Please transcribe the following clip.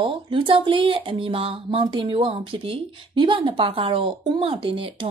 လူကြောက်ကလေးရဲ့အမည်မှာ မောင်တင်မျိုးအောင်ဖြစ်ပြီး မိဘနှစ်ပါးကတော့ ဦးမောင်တင်နဲ့ဒေါ်